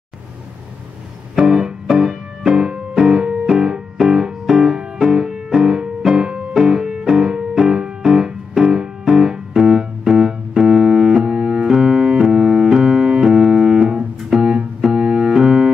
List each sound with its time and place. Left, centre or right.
1.4 s music: centre
6.6 s piano: centre
7.5 s music: centre
9.7 s piano: centre
13.7 s music: right
14.8 s piano: centre